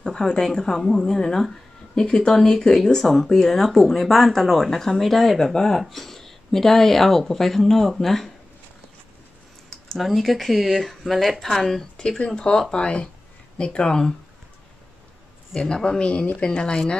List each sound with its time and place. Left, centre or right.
0.0 s speech: centre
5.8 s speech: centre
9.7 s a sound: centre
10.0 s speech: centre
12.3 s speech: centre
15.5 s speech: centre